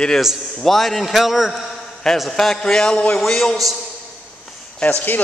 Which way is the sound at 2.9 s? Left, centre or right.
Left.